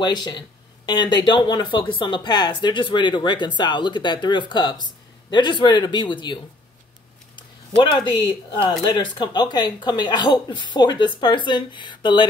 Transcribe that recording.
And they don't want to focus on the past. They're just ready to reconcile. Look at that Three of Cups. They're just ready to be with you. What are the letters coming out for this person? The letter.